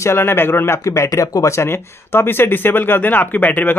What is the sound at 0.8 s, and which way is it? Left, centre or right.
A man's voice, left.